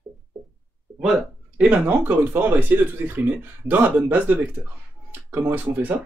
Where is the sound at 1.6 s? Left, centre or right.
Centre.